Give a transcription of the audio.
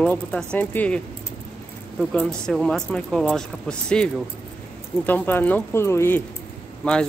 Globo tá sempre procurando ser o máximo ecológica possível. Então, para não poluir mais.